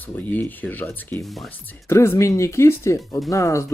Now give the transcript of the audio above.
Своїй хижацькій масці. Три змінні кісті, одна з